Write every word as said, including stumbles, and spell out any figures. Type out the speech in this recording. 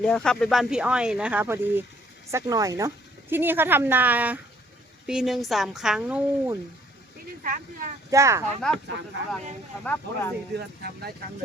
เดี๋ยวเข้าไปบ้านพี่อ้อยนะคะ พอดีสักหน่อยเนาะที่นี่เขาทำนา ปีหนึ่งสามครั้งนู่น ปีหนึ่งสามเทื่อ จ้า เขานับฝรั่งเขานับฝรั่ง สี่เดือนทำได้ครั้งหนึ่ง.